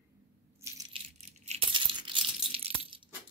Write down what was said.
(no speech)